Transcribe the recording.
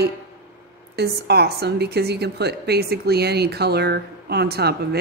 Is awesome because you can put basically any color on top of it.